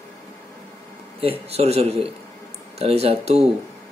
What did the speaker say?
Sorry. Tali 1.